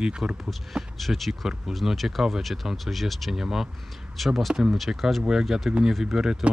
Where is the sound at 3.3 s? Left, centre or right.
Centre.